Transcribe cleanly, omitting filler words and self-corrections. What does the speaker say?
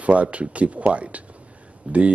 Prefer to keep quiet. The